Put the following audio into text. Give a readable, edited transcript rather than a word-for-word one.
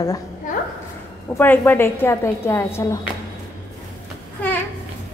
ऊपर एक बार देख के आते हैं क्या है, चलो। हाँ।